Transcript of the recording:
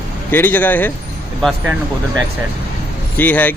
کیہڑی جگہ ایہہ؟ Bus stand Nakodar back side. کی ہے؟